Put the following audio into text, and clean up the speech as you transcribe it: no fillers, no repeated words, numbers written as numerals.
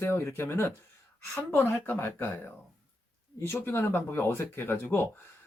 이렇게 하면은 한 번 할까 말까 해요. 이 쇼핑하는 방법이 어색해가지고.